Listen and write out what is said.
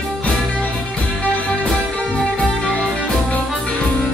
(no speech)